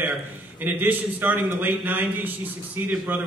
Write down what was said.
In addition, starting in the late 90s, she succeeded Brother